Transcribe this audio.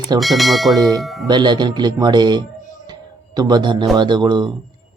Subscribe ಮಾಡ್ಕೊಳ್ಳಿ, bell icon click ಮಾಡಿ. ತುಂಬ ಧನ್ಯವಾದಗಳು.